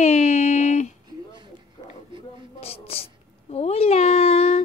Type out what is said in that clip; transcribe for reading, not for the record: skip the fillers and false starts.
Hola.